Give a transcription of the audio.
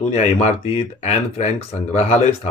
या इमारतीत and frank संग्रहालय.